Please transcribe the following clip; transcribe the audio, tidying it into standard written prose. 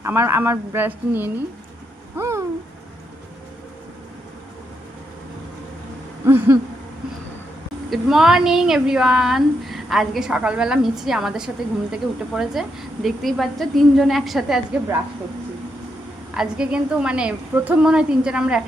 আমার আমার ব্রাশটা নিয়ে নিই। Good morning everyone. আজকে সকালবেলা মিছরি আমাদের সাথে ঘুম থেকে উঠে পড়েছে। দেখতেই পাচ্ছ তিনজনে একসাথে আজকে ব্রাশ করছি। আজকে কিন্তু মানে প্রথম মনে হয় তিনজন আমরা।